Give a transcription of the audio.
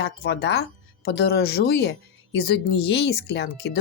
Як вода подорожує із однієї склянки до